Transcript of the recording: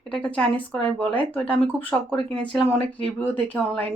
এটা একটা চাইনিজ কড়াই বলে। তো এটা আমি খুব শখ করে কিনেছিলাম, অনেক রিভিউ দেখে অনলাইনে।